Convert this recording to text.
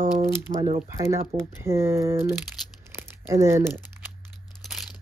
My little pineapple pin, and then